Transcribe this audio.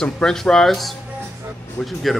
Some French fries. What you get?